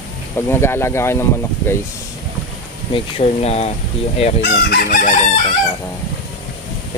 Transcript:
Pag nag-aalaga kayo ng manok guys, make sure na yung area nyo hindi nagaganito para.